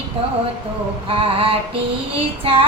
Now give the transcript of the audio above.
તો ખાટી.